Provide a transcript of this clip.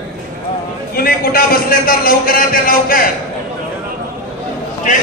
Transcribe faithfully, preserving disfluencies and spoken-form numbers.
कुणी कुठं बसले तर लवकरात लवकर.